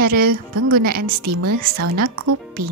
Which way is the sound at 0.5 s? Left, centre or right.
Right.